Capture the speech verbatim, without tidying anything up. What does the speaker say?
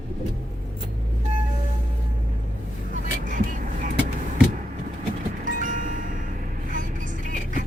후불 카드입니다. 하이패스를.